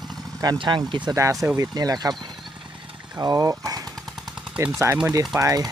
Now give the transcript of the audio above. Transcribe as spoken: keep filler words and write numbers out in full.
การช่างกฤษดาเซอร์วิสนี่แหละครับ เขา เป็นสาย modify.